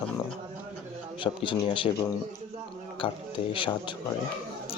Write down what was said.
জন্য সব কিছু নিয়ে আসে এবং কাটতে সাহায্য করে।